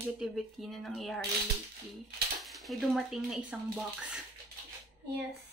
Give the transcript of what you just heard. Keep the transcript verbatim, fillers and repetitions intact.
Negativity na nangyayari lately. May dumating na isang box. Yes.